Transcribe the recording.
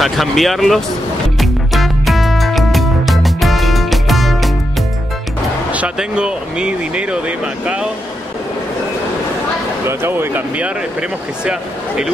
A cambiarlos. Ya tengo mi dinero de Macao. Lo acabo de cambiar. Esperemos que sea el